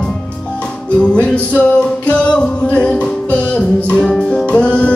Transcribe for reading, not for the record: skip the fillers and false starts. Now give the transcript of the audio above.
The wind's so cold it burns your.